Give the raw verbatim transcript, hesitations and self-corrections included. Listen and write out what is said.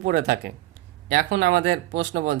উপরে থাকে। এখন আমাদের প্রশ্ন বলছে।